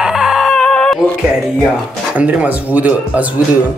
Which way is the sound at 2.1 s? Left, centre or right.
Centre.